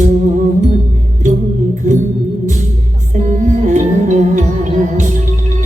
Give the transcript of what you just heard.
อนท่องคำสัญญา